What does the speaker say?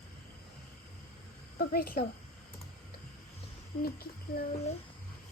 पप्पा लावा. निकित लावलं.